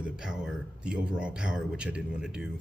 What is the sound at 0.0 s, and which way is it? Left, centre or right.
Speech, centre.